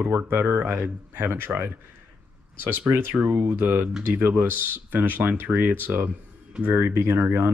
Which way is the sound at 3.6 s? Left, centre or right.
Right.